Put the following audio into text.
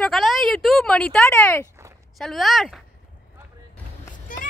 Canal de YouTube, monitores. Saludar.